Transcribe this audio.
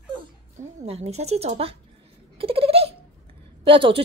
嗯，那你下去走吧。不要走出。